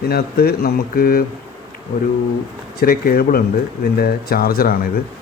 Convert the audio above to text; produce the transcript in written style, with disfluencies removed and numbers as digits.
ഇതിനകത്ത് നമുക്ക് ഒരു ചെറിയ കേബിളുണ്ട്. ഇതിന്റെ ചാർജറാണിത്.